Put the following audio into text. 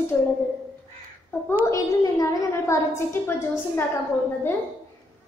അപ്പോൾ ഇതിൽ നിന്നാണ് ഞങ്ങൾ പറിച്ചിട്ട് ഇപ്പോൾ ജ്യൂസ് ഉണ്ടാക്കാൻ പോകുന്നത്.